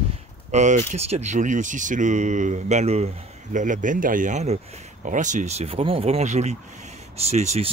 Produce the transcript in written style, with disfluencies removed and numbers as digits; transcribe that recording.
Qu'est-ce qu'il y a de joli aussi? C'est la benne derrière. Hein, alors là, c'est vraiment, vraiment joli. C'est